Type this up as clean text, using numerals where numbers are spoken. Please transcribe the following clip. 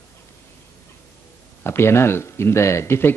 அப்படியானால் இந்த டிஃபெக்ட்.